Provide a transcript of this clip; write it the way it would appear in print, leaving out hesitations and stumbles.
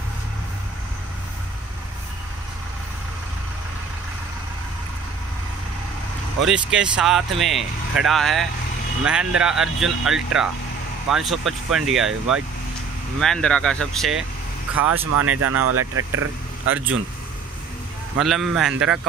और इसके साथ में खड़ा है महिंद्रा अर्जुन अल्ट्रा 555 DI। भाई महिंद्रा का सबसे खास माने जाने वाला ट्रैक्टर अर्जुन, मतलब महिंद्रा।